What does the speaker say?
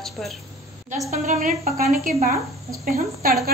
पर। 10-15 मिनट पकाने के बाद उस पर हम तड़का।